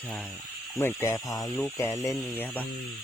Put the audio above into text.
ใช่ เหมือนแกพาลูกแกเล่นอย่างเงี้ยป่ะ